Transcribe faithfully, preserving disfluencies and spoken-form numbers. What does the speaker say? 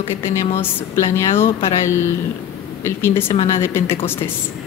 Que tenemos planeado para el, el fin de semana de Pentecostés.